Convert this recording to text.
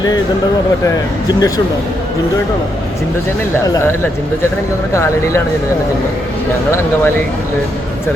ഇതുണ്ടെന്ന് പറഞ്ഞ മറ്റേ ജിംനേഷ്യം ഉണ്ടോ? ജിൻഡോ ആയിട്ടാണോ? ജിന്റോ ചേട്ടനില്ല, ഇല്ല, ജിന്റോ ചേട്ടൻ എനിക്ക് തോന്നുന്നു കാലടിയിലാണ് ജിന്റോ ചേട്ടൻ ജിമ്മ്. ഞങ്ങൾ അങ്കമാലി.